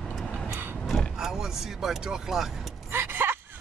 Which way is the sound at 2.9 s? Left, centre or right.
Right.